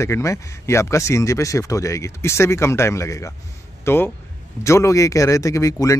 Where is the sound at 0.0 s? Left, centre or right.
Left.